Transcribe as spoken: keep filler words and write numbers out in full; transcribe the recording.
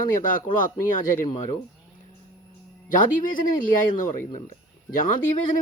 നേതാക്കളോ ആത്മീയാചാര്യന്മാരോ ജാതിവിവേചനമില്ല എന്ന് പറയുന്നുണ്ട്. ജാതിവിവേചനം.